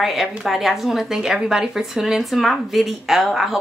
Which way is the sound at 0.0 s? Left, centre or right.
Centre.